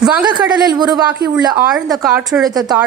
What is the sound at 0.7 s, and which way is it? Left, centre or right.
Speech, centre.